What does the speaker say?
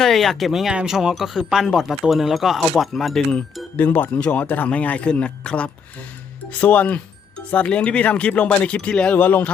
อยากเก็บง่ายๆคุณผู้ชมครับก็คือปั้นบอทมาตัวหนึ่งแล้วก็เอาบอทมาดึงบอทคุณผู้ชมครับจะทำให้ง่ายขึ้นนะครับ ส่วนสัตว์เลี้ยงที่พี่ทำคลิปลงไปในคลิปที่แล้วหรือว่าลง